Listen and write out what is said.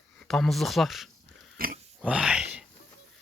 Damızlıklar. Vay.